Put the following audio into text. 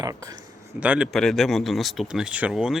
Так, далі перейдемо до наступних червоних.